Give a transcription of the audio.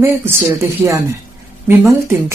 Mek zel te hian mimal tin.